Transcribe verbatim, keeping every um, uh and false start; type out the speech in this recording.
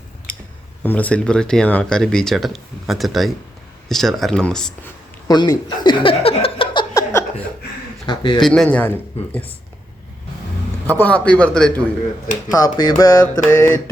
നമ്മൾ സെലിബ്രേറ്റ് ചെയ്യാൻ ആൾക്കാർ ബീച്ചേട്ടൻ, അച്ചട്ടായി, മിസ്റ്റർ അരുണമസ്, ഉണ്ണി, പിന്നെ ഞാനും. യെസ്. അപ്പോൾ happy birthday to you, happy birthday.